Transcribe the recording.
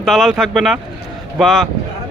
দালাল থাকবে না বা।